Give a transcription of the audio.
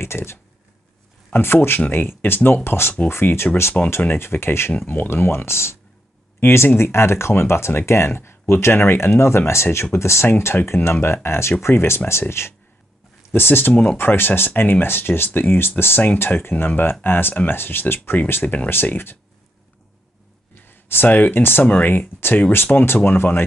Unfortunately, it's not possible for you to respond to a notification more than once. Using the Add a Comment button again will generate another message with the same token number as your previous message. The system will not process any messages that use the same token number as a message that's previously been received. So in summary, to respond to one of our